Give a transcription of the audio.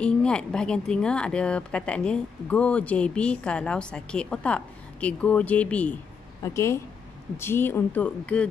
Ingat bahagian telinga ada perkataan dia, go JB kalau sakit otak. Okey, go JB. Okey. G untuk G.